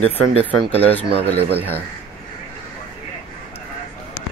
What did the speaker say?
Different different colours में available है।